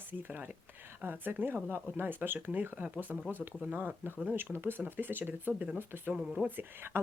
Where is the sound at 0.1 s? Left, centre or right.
Right.